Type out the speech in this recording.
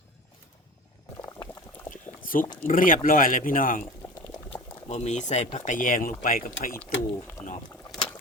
สุกเรียบร้อยแล้วพี่น้อง บ่มีใส่ผักกะแยงลงไปกับผักอีตู่เนาะ